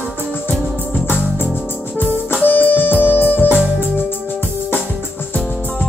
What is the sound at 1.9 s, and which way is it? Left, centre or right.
Music, left.